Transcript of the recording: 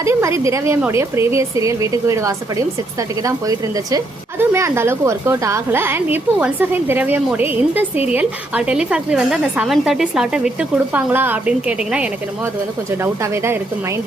அதே மாதிரி திரவியமுடைய previous serial வீட்டுக்கு வீடு வாசப்படியும் 6:30க்கு தான் போயிட்டு இருந்துச்சு. அதுவுமே அந்த அளவுக்கு ஒர்க் அவுட் ஆகல. அண்ட் இப்போ ஒன்ஸ் அகைன் திரவியமுடைய இந்த சீரியல் டெலிஃபேக்டரி வந்து அந்த 7:30 ஸ்லாட்டை விட்டு கொடுப்பாங்களா அப்படின்னு கேட்டிங்கன்னா எனக்கு என்னமோ அது வந்து கொஞ்சம் டவுட்டாகவே தான் இருக்கு மைண்ட்.